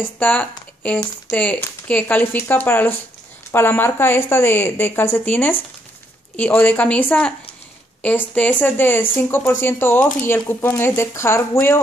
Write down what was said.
Está, que califica para la marca esta de calcetines o de camisa. Ese es de 5% off y el cupón es de Cartwheel.